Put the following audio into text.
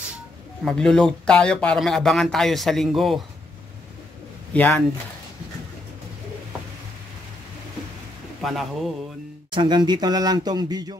Maglo-load tayo para may abangan tayo sa linggo. Yan. Panahon. Hanggang dito na lang tong video.